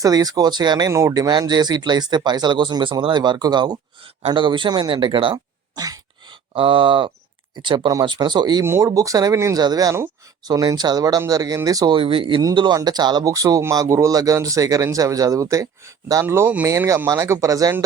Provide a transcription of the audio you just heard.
తీసుకోవచ్చు, కానీ నువ్వు డిమాండ్ చేసి ఇట్లా ఇస్తే పైసల కోసం చేస్తే మాత్రం అది వర్క్ కావు. అండ్ ఒక విషయం ఏంటంటే ఇక్కడ చెప్పడం మర్చిపోయాను. సో ఈ మూడు బుక్స్ అనేవి నేను చదివాను. సో నేను చదవడం జరిగింది. సో ఇవి ఇందులో అంటే చాలా బుక్స్ మా గురువుల దగ్గర నుంచి సేకరించి అవి చదివితే దానిలో మెయిన్గా మనకు ప్రజెంట్.